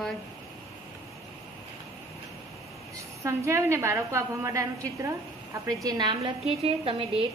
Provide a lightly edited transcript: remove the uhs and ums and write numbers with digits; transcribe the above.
સમજાવ્યું ને બાળકો આ ભમરડાનું ચિત્ર? આપણે જે નામ લખીએ છીએ, તમે ડેટ.